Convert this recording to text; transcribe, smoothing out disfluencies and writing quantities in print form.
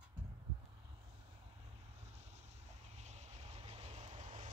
(no speech)